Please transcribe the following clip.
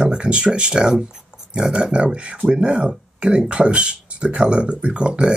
Colour can stretch down like that. Now we're now getting close to the colour that we've got there.